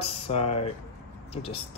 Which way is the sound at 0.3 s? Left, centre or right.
Centre.